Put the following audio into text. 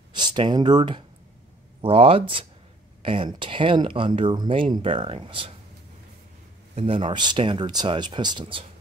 Standard rods and 10 under main bearings. And then our standard size pistons.